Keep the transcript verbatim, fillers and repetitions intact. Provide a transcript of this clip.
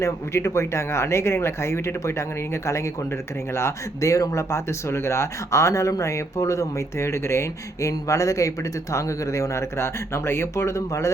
விட்டுட்டு போயிட்டாங்க, அநேகர் எங்களை கைவிட்டுட்டு போயிட்டாங்க, நீங்கள் கலங்கி கொண்டு இருக்கிறீங்களா? தேவன் உங்களை பார்த்து சொல்லுகிறார், ஆனாலும் நான் எப்பொழுதும் உம்மை தேடுகிறேன், என் வலது கை பிடித்து தாங்குகிற தேவனாக இருக்கிறார். நம்மளை எப்பொழுதும் வலது.